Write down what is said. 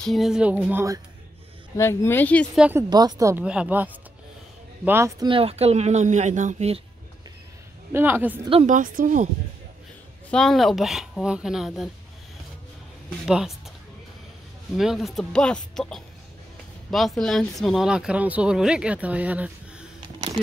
Shiinees ugu maamad, laakiin meeshii istaagtid baasta buuxa, baasta, baasta. Mee wax kale macnaa miyaa? Cidaan fiir, dhinac kasta dhan baasta maho saan le u bax. Waa kana haddana baasto, meel kasta baasto. Baasta la-aantiis ma noolaa karaan. Soo warwareeg hataa waa yaalaan.